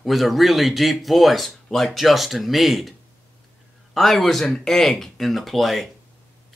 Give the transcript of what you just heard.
With a really deep voice like Justin Mead. I was an egg in the play.